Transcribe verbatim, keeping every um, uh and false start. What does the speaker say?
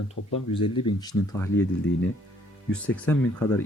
Toplam yüz elli bin kişinin tahliye edildiğini, yüz seksen bin kadar.